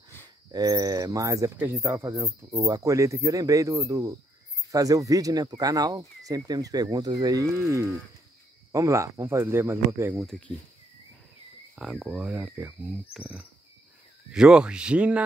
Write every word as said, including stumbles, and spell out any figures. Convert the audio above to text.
É, mas é porque a gente tava fazendo a colheita aqui, eu lembrei do, do fazer o vídeo, né, pro canal. Sempre temos perguntas aí. Vamos lá, vamos fazer mais uma pergunta aqui. Agora a pergunta... Georgina.